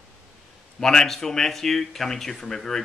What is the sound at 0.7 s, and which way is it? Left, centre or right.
Speech, centre.